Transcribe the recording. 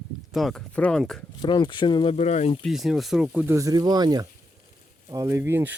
Так, Франк. Франк ще не набирає, він пізнього сроку дозрівання, але він